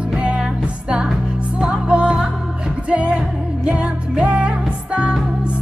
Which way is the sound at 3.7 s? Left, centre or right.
Centre.